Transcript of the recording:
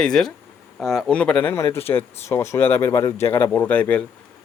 সাইজের অন্য প্যাটার্নের, মানে একটু সোজা টাইপের বা জায়গাটা বড় টাইপের।